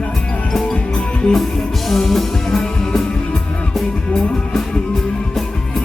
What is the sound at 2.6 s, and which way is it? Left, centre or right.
Music, left.